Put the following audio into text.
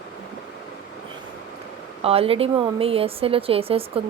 Already మా mummy యూఎస్ఏలో చేసేసుకుంది.